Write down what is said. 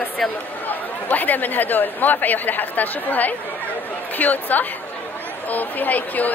بس يلا واحدة من هدول، ما بعرف اي وحدة حاختار. شوفوا هاي cute صح؟ وفي هاي cute.